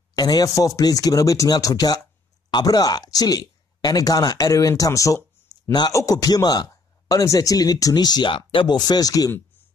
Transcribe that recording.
Ɛna yɛ fourth place game no bɛtumi ato dwa abere a Chile ɛne Ghana ɛrewe ntam so. Na okɔpie mu a, ɔnim sɛ Chile ne Tunisia ɛbɔ first game.